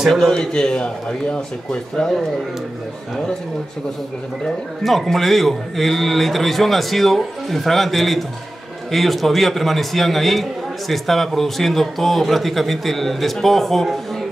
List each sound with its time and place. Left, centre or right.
0.3 s speech: centre
4.8 s a man's voice: centre